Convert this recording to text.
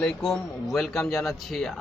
আলাইকুম, welcome জানাচ্ছি।